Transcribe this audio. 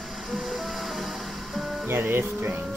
Yeah, it is strange.